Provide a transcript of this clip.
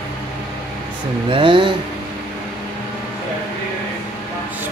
It's in there.